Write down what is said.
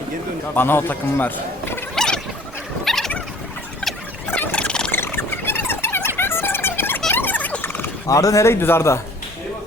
Bana o takımı ver. Arda, nereye gidiyoruz Arda?